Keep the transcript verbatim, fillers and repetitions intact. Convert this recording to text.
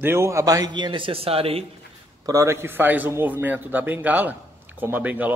Deu a barriguinha necessária aí para hora que faz o movimento da bengala, como a bengala.